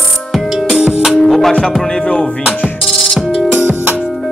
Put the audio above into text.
Vou baixar para o nível 20.